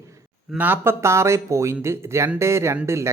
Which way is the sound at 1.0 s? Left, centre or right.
Right.